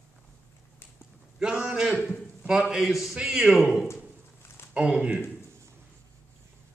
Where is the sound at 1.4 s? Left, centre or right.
Centre.